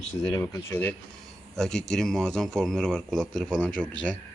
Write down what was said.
Sizlere bakın şöyle erkeklerin muazzam formları var. Kulakları falan çok güzel.